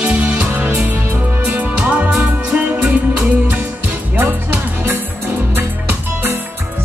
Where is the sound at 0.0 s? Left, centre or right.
Centre.